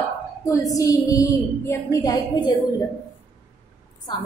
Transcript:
तुलसी, नीम, ये अपनी डाइट में जरूर शामिल।